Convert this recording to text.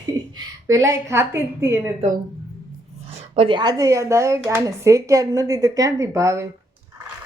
પેલા એ ખાતી જ હતી એને તો. પછી આજે યાદ આવ્યો કે આને શેક્યા જ નથી તો ક્યાંથી ભાવે.